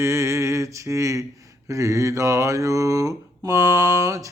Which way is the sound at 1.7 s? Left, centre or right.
Right.